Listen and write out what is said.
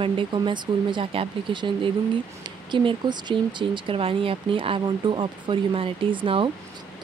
Monday को मैं school में जाके एप्लीकेशन दे दूँगी कि मेरे को स्ट्रीम चेंज करवानी है अपनी। I want to opt for humanities now.